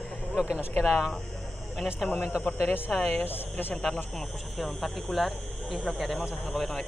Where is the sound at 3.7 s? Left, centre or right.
Left.